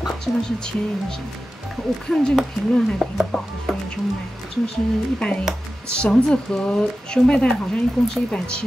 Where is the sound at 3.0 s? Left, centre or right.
Centre.